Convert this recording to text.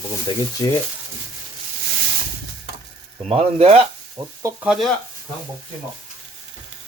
먹으면 되겠지. 더 많은데? 어떡하지? 그냥 먹지 뭐.